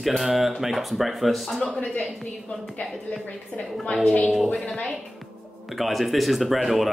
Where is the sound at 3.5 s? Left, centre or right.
Left.